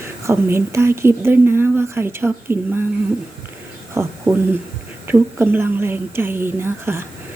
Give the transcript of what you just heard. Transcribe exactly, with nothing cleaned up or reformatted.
คอมเมนต์ใต้คลิปด้วยนะว่าใครชอบกินมั่ง ขอบคุณทุกกำลังแรงใจนะคะ